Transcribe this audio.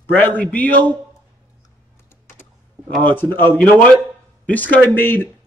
Bradley Beal. Oh, you know what? This guy made